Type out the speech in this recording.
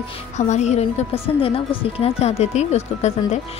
हमारी हीरोइन को पसंद है ना, वो सीखना चाहती थी, उसको पसंद है।